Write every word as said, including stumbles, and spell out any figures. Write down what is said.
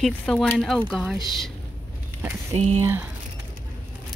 Pizza one. Oh gosh. Let's see.